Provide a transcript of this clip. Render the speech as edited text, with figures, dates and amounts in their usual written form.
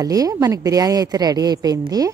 మనకి బిర్యానీ అయితే రెడీ అయిపోయింది.